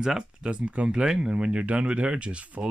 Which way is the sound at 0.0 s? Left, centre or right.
Centre.